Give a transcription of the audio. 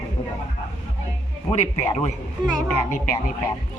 โอ้ได้8เว้ย ไหนพ่อ 8นี่8นี่8